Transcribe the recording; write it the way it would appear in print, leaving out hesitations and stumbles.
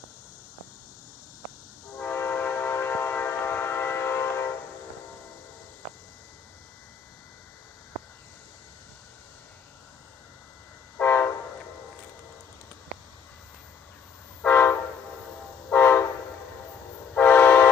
(no speech)